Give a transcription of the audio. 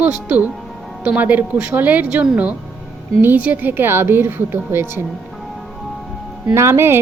বস্তু তোমাদের কুশলের জন্য নিজে থেকে আবির্ভূত হয়েছেন। নামে।